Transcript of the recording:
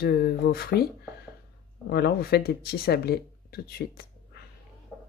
De vos fruits. Ou alors vous faites des petits sablés tout de suite.